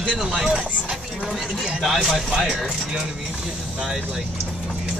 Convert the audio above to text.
Didn't like, it didn't die by fire, you know what I mean? She just died like.